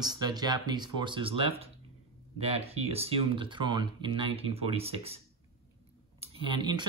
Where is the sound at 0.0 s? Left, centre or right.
Centre.